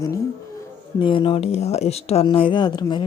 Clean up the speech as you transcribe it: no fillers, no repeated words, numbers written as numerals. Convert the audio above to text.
ನೀವು ನೋಡಿ ಎಷ್ಟು ಅನ್ನ ಇದೆ ಅದ್ರ ಮೇಲೆ.